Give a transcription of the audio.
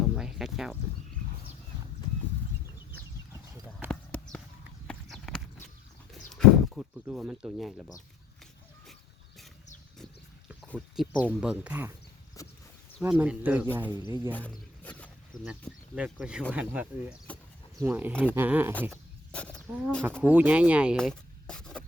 ไว้กับเจ้า ขุดเบิ่งดูว่ามันตัวใหญ่แล้วบ่ ขุดจิโปมเบิ่งค่ะ ว่ามันตัวใหญ่หรือยัง คุณนะ เลิกก็อยู่บ้านว่าเอื้อ ห่วยให้นะเฮ้ย หาคูใหญ่ๆ เฮ้ย